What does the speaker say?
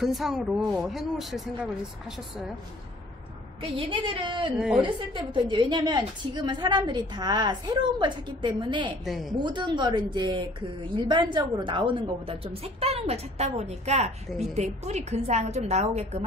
근상으로 해놓으실 생각을 하셨어요? 그러니까 얘네들은 네. 어렸을 때부터 이제 왜냐면 지금은 사람들이 다 새로운 걸 찾기 때문에 네. 모든 거를 이제 그 일반적으로 나오는 것보다 좀 색다른 걸 찾다 보니까 네. 밑에 뿌리 근상을 좀 나오게끔.